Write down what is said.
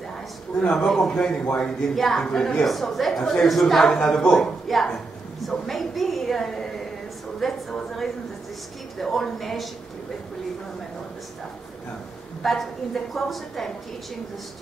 The high school. No, I'm not complaining why you didn't include here. So that was the I'm saying you should write another book. Yeah. So maybe, so that was the reason that they skipped the whole Nash equilibrium and all the stuff. Yeah. But in the course that I'm teaching the